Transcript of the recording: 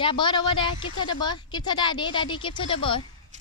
Yeah, bird over there. Give to the bird. Give to daddy. Daddy, give to the bird.